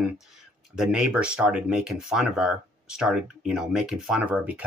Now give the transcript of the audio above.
The neighbors started making fun of her, because.